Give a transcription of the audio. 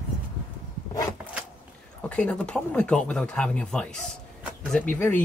Okay, now the problem I got without having a vise is it'd be very